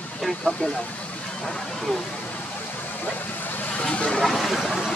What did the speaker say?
ខប់ទៅណា។